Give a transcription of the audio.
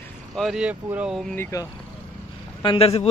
और ये पूरा ओमनी का अंदर से।